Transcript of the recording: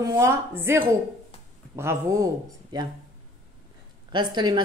Moi, 0. Bravo, c'est bien. Reste les mains.